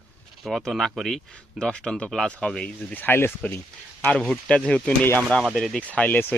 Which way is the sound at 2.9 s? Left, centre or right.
Left.